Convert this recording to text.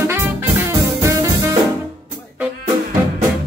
(no speech)